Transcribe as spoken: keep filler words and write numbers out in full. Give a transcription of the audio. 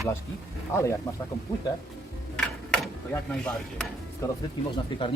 Blaszki, ale jak masz taką płytę, to jak najbardziej. Skoro frytki można w piekarniku,